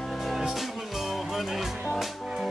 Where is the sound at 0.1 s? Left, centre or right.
Centre.